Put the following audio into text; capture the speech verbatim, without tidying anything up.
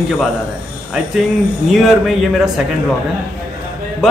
के बाद आ रहा है। I think new year में ये मेरा सेकंड व्लॉग है।